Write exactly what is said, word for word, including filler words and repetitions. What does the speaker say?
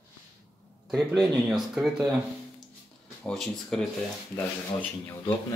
Крепление у нее скрытое, очень скрытое, даже очень неудобное.